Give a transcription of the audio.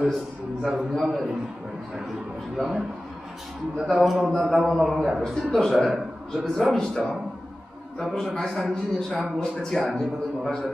Jest zaludniony i jakiś taki ożywiony. I nadało nową jakość. Tylko że, żeby zrobić to, to proszę Państwa, nigdzie nie trzeba było specjalnie podejmować żadnych